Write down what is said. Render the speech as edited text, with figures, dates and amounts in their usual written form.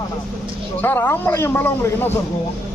Sir, ஆம்பளைங்க மேலே உங்களுக்கு என்ன சார் கோவம்?